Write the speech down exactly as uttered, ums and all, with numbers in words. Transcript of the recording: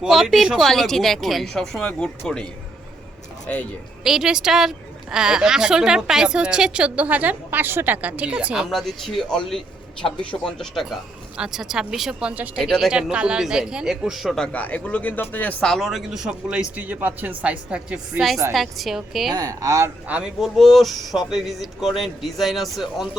কপির কোয়ালিটি দেখেন। সবসময় গুড করি। এই যে এই ড্রেসটার এটা থাকবে হচ্ছে আসলটার প্রাইস আপনার- হচ্ছে চোদ্দ হাজার পাঁচশো টাকা, ঠিক আছে? জি, আমরা দিচ্ছি অনলি ছাব্বিশশো পঞ্চাশ টাকা। আচ্ছা, ছাব্বিশশো পঞ্চাশ টাকা। এটা দেখেন নতুন ডিজাইন, কালার দেখেন, একুশশো টাকা। এগুলো কিন্তু আপনি যে সালোয়ারে কিন্তু সবগুলো স্টিচে পাচ্ছেন, সাইজ থাকছে free size size থাকছে, ওকে। হ্যাঁ, আর আমি বলবো শপে ভিজিট করেন, ডিজাইন আছে অন্ত।